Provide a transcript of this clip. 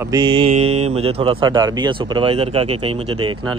अभी मुझे थोड़ा सा डर भी है सुपरवाइज़र का कि कहीं मुझे देख ना।